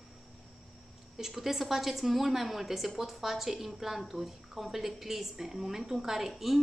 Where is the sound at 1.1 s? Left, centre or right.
Centre.